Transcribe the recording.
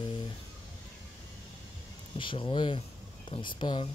מי שרואה את המספר.